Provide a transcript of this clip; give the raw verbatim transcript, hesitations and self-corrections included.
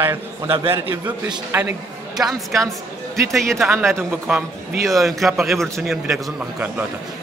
Und da werdet ihr wirklich eine ganz, ganz detaillierte Anleitung bekommen, wie ihr euren Körper revolutionieren und wieder gesund machen könnt, Leute.